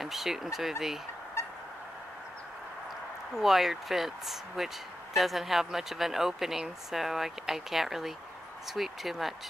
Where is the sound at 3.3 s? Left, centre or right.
Centre.